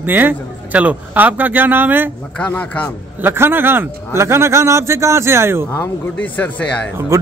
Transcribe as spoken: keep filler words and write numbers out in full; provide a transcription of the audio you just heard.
नहीं है। चलो, आपका क्या नाम है? लखाना खान। लखाना खान। लखाना खान, आपसे कहाँ से आए हो? हम गुडीसर से आए।